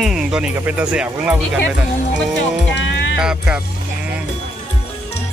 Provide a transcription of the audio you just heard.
ตัวนี้ก็เป็นตาแซ่บของเราคือกันไปตอนนี้ หมูกระจกจ้า ครับครับ